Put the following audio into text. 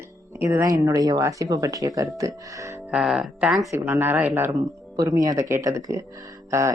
இதுதான் என்னுடைய வாசிப்பு பற்றிய கருத்து. Thanks இவ்வளோ நேரம் எல்லாரும் பொறுமையாக அதை கேட்டதுக்கு.